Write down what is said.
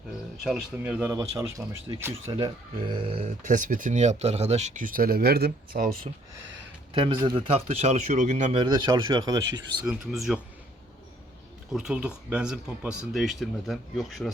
Çalıştığım yerde araba çalışmamıştı. 200 TL tespitini yaptı arkadaş. 200 TL verdim sağ olsun. Temizledi, taktı, çalışıyor. O günden beri de çalışıyor arkadaş. Hiçbir sıkıntımız yok. Kurtulduk benzin pompasını değiştirmeden. Yok şurası.